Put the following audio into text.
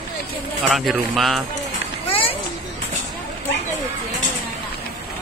Orang di rumah.